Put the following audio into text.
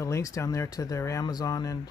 The links down there to their Amazon and